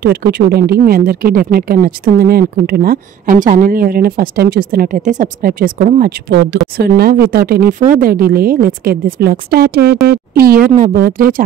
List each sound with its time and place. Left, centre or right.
0.0 s speech: right